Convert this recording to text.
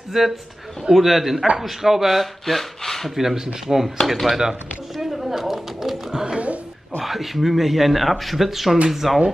Sitzt oder den Akkuschrauber. Der hat wieder ein bisschen Strom. Es geht weiter. Schön, wenn er auf dem Ofen ist. Oh, ich mühe mir hier einen ab, schwitze schon wie Sau.